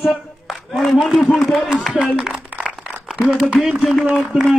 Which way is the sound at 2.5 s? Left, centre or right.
Right.